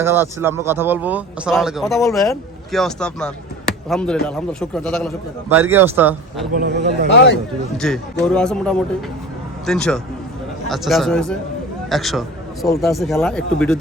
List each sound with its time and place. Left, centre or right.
0.0 s a man's voice: centre
6.5 s speech: right
7.8 s a man's voice: centre